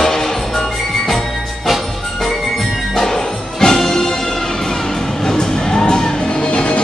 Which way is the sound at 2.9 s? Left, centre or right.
Centre.